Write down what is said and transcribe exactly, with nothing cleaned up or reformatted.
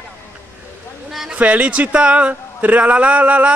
Felicità, tra la la la la.